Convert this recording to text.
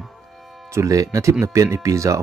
Chule nathipna pen ipi jeh a